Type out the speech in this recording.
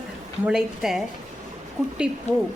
முளைத்த குட்டிப்பூ.